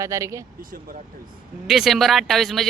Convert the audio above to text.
काय तारीख आहे? डिसेंबर 28. डिसेंबर 28 म्हणजे.